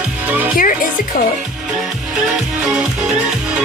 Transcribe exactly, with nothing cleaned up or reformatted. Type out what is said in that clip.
Here is the code.